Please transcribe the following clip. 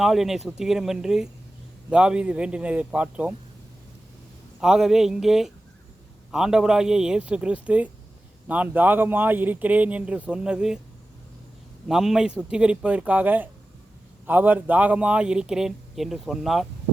என்னை சுத்திகரியும் என்று தாவீது வேண்டினதை பார்த்தோம். ஆகவே இங்கே ஆண்டவராகிய இயேசு கிறிஸ்து நான் தாகமாய் இருக்கிறேன் என்று சொன்னது நம்மை சுத்திகரிப்பதற்காக அவர் தாகமாய் இருக்கிறேன் என்று சொன்னார்.